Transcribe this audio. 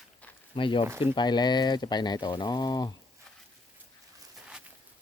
ไม่ยอมขึ้นไปแล้วจะไปไหนต่อเนาะ